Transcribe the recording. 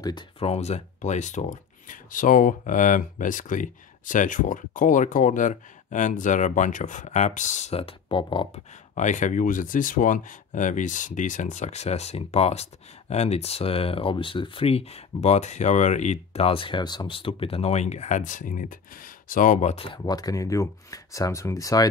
It from the Play Store. So basically search for CallRecorder, and there are a bunch of apps that pop up. I have used this one with decent success in past, and it's obviously free, but however it does have some stupid annoying ads in it. So, but what can you do? Samsung decided.